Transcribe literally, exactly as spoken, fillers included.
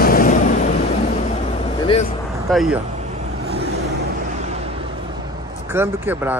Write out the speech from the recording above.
Beleza? Tá aí, ó. Câmbio quebrado.